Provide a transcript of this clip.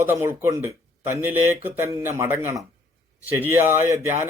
ഉൾക്കൊണ്ട് തന്നിലേക്ക് തന്നെ മടങ്ങണം. ശരിയായ ധ്യാന.